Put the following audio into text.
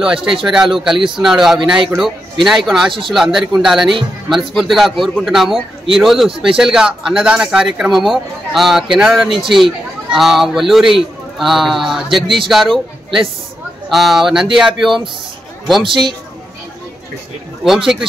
అష్టైశ్వర్యాలు కలిగిస్తున్నాడు ఆ వినాయకుడు. వినాయకుని ఆశీస్సులు అందరికీ ఉండాలని మనస్ఫూర్తిగా కోరుకుంటున్నాము. ఈరోజు స్పెషల్గా అన్నదాన కార్యక్రమము కెనడా నుంచి వల్లూరి జగదీష్ గారు plus Nandi happy homes Vamsi.